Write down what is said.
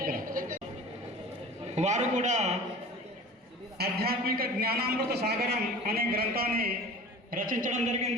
వారు కూడా ఆధ్యాత్మిక జ్ఞానామృత సాగరం అనే గ్రంథాన్ని రచించడం జరిగింది.